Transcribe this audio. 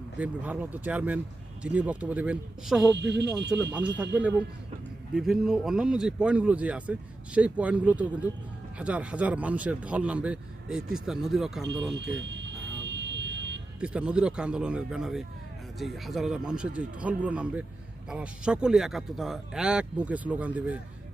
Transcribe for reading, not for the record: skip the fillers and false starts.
BNP ভারপ্রাপ্ত chairman যিনিও বক্তব্য দেবেন, সহ বিভিন্ন অঞ্চলের মানুষও থাকবেন এবং বিভিন্ন অন্যান্য যে পয়েন্টগুলো যে আছে সেই পয়েন্টগুলোতেও কিন্তু হাজার হাজার মানুষের ঢল নামবে এই তিস্তা নদী রক্ষা আন্দোলনকে, তিস্তা নদী রক্ষা আন্দোলনের ব্যানারে যেই হাজার হাজার মানুষের যেই ঢলগুলো নামবে, তারা সকলে একাত্মতা এক মুখে স্লোগান দেবে।